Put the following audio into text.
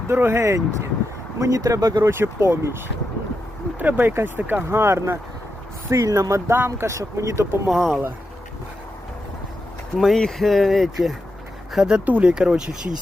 Дорогенькі, мені треба, короче, поміч. Ну, треба якась така гарна, сильна мадамка, щоб мені допомагала. Моїх эти, ходотулі, короче, чистить.